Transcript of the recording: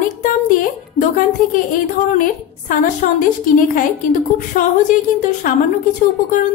অনেক দাম দিয়ে দোকান থেকে এই ধরনের ছানার সন্দেশ কিনে খায়, কিন্তু খুব সহজেই কিন্তু সামান্য কিছু উপকরণ।